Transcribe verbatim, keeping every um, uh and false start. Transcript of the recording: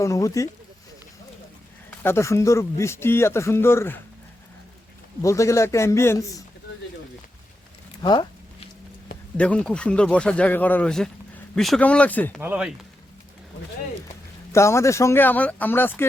অনুভূতি, এত সুন্দর বৃষ্টি, এত সুন্দর বলতে গেলে একটা অ্যাম্বিয়েন্স। হ্যাঁ, দেখুন খুব সুন্দর বসার জায়গা করা রয়েছে। বিশ্ব কেমন লাগছে? ভালো ভাই। তা আমাদের সঙ্গে আমার আমরা আজকে।